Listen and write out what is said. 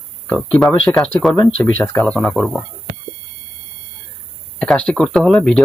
তো কিভাবে সে কাজটি করবেন সে বিষয়ে আজকে আলোচনা করব। এই কাজটি করতে হলে ভিডিও